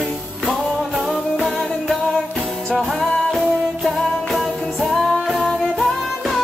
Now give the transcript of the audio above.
너무 많은 걸 저 하늘 땅만큼 사랑해.